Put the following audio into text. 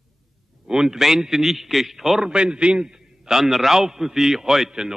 Und wenn sie nicht gestorben sind, dann raufen sie heute noch.